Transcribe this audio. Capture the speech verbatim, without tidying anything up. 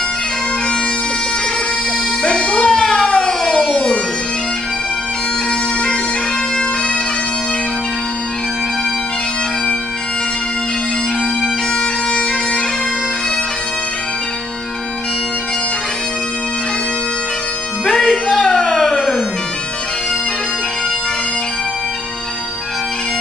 McLeod! Bateman!